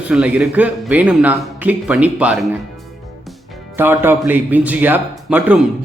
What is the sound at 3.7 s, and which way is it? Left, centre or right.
A man's voice, centre.